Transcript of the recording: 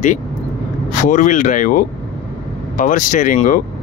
Four wheel drive, power steering.